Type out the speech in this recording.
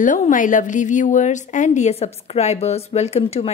Hello my lovely viewers and dear subscribers, welcome to my